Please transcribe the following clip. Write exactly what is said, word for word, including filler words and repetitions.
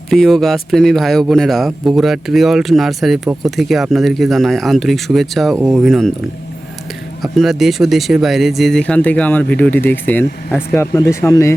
প্রিয় গাছপ্রেমী ভাই ও বোনেরা, বগুড়া ট্রিওয়াল্ড নার্সারির পক্ষ থেকে আপনাদেরকে জানাই আন্তরিক শুভেচ্ছা ও অভিনন্দন। আপনারা দেশ ও দেশের বাইরে যে যেখান থেকে আমার ভিডিওটি দেখছেন, আজকে আপনাদের সামনে।